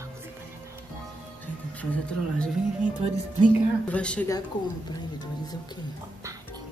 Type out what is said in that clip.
Gente, tem que fazer a trollagem. Vem, vem, Tuariza. Vem cá. Vai chegar como? Peraí, Tuariza é o quê?